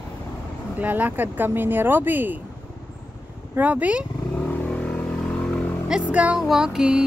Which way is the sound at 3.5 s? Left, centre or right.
Right.